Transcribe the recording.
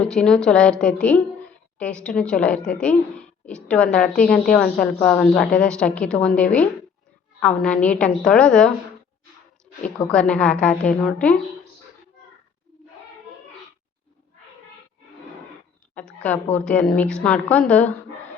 ರುಚಿನೂ ಚಲೋ ಇರ್ತೈತಿ, ಟೇಸ್ಟೂ ಚಲೋ ಇರ್ತೈತಿ. ಇಷ್ಟು ಒಂದು ಅಳತಿಗಂತೆ ಒಂದು ಸ್ವಲ್ಪ ಒಂದು ವಾಟೆದಷ್ಟು ಅಕ್ಕಿ ತೊಗೊಂಡೇವಿ. ಅವನ್ನ ನೀಟಾಗಿ ತೊಳೆದು ಈ ಕುಕ್ಕರ್ನಾಗ ಹಾಕಾತೇವೆ ನೋಡಿರಿ. ಅದಕ್ಕೆ ಪೂರ್ತಿ ಅದು ಮಿಕ್ಸ್ ಮಾಡ್ಕೊಂಡು.